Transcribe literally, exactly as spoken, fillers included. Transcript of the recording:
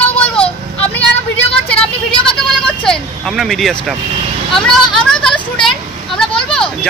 বলবো আপনি কেন ভিডিও করছেন? আপনি ভিডিও কাকে বলে করছেন? আমরা মিডিয়া স্টাফ। আমরা আমরাও তাহলে স্টুডেন্ট, আমরা বলবো।